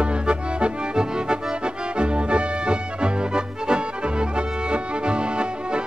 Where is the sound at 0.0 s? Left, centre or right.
Right.